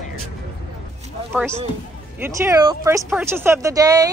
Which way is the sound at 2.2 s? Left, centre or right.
Centre.